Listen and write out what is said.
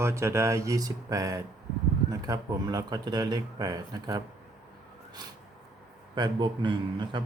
ก็จะได้ 28 นะครับผมแล้วก็จะได้เลข 8 นะครับ8บวก1นะครับ